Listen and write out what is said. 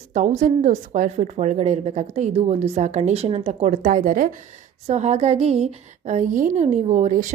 1000 square feet ಒಳಗಡೆ ಇರಬೇಕಾಗುತ್ತೆ. ಇದು ಒಂದು ಸಹ ಕಂಡೀಷನ್ ಅಂತ ಕೊಡ್ತಾ ಇದ್ದಾರೆ. ಸೊ ಹಾಗಾಗಿ ಏನು ನೀವು ರೇಷನ್.